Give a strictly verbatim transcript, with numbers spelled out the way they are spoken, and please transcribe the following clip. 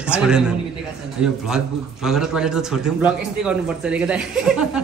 छोडेन। यो vlog vlog र toilet त छोडिदिउँ। Vlog यस्तै गर्नुपर्छ अरे क्या दाइ।